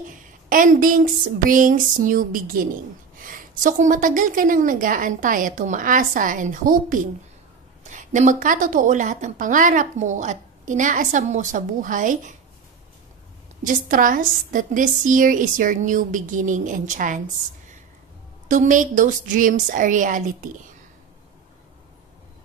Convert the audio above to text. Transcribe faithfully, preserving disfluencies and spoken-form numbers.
Endings brings new beginning. So kung matagal ka nang nag-aantay at umaasa and hoping na magkatotoo lahat ng pangarap mo at inaasam mo sa buhay, just trust that this year is your new beginning and chance to make those dreams a reality.